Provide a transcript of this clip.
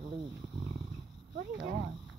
League. What is that?